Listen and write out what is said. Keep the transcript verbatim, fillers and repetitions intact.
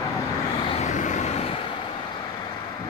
(no speech)